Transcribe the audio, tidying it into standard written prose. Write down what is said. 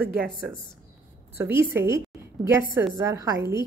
The gases. So we say gases are highly